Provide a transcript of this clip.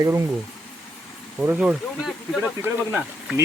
करून गो पोरं सोड. तिकडे तिकडे बघ ना. मी.